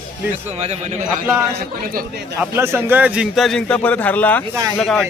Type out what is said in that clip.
Please. आपला आपला संघ जिंकता जिंकता परत हरला, तुला काय वाटतं?